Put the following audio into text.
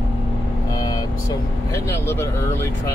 So I'm heading out a little bit early, trying